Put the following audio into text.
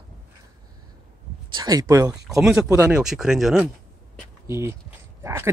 차가 이뻐요. 검은색보다는 역시 그랜저는 이 약간.